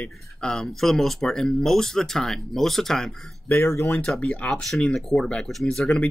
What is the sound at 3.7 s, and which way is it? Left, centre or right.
Speech, left.